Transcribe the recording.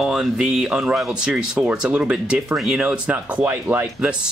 on the Unrivaled Series 4. It's a little bit different, you know, it's not quite like the